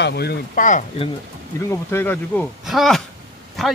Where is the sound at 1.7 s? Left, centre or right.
Centre.